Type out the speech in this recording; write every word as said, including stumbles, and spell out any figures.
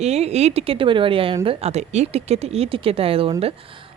ഈ ഈ ടിക്കറ്റ് പരിപാടി ആയതുകൊണ്ട്, അതെ, ഈ ടിക്കറ്റ് ഈ ടിക്കറ്റ് ആയതുകൊണ്ട്.